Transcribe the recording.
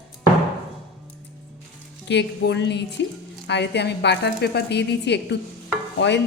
Cake বোল নিয়েছি, আর এতে আমি বাটার পেপার দিয়ে দিয়েছি, একটু অয়েল।